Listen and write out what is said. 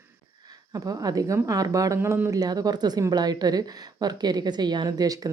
അപ്പോൾ അധികം ആർഭാടങ്ങളൊന്നും ഇല്ലാതെ കുറച്ച് സിമ്പിളായിട്ടൊരു വർക്ക് ഏരിയ ഒക്കെ ചെയ്യാൻ ഉദ്ദേശിക്കുന്നു.